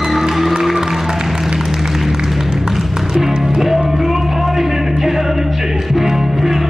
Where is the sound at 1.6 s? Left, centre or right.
Centre.